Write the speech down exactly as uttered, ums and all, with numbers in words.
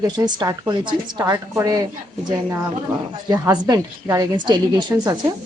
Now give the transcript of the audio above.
Start করেছি। Start করে যে না, যে হাজব্যান্ড যার এগেনস্ট এলিগেশনস আছে।